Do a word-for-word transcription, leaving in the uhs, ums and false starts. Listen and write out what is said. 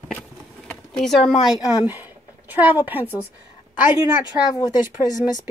These are my um, travel pencils. I do not travel with this Prismas.